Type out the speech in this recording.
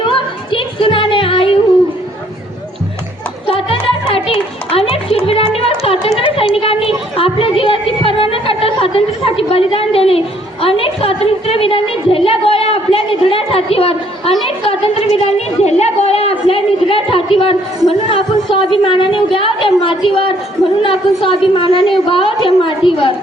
हूँ, चीख सुनाने आई हूँ. स्वातंत्र्यासाठी अनेक शूरवीरांनी व स्वातंत्र्य सैनिकांनी आपल्या जीवाची पर्वा न करता स्वातंत्र्यासाठी बलिदान दिले. अनेक स्वातंत्र्यवीरांनी झेलल्या गोळ्या आपल्या निधड्या छातीवर. अनेक स्वातंत्र्यवीरांनी झेलल्या गोळ्या आपल्या निधड्या छातीवर. म्हणून आपण स्वाभिमानाने उभे आहोत या मातीवर. म्हणून आपण स्वाभिमानाने उभे आहोत या मातीवर.